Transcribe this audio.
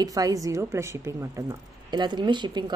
850 plus shipping மட்டும்தான். எல்லாத்துக்குமே shipping.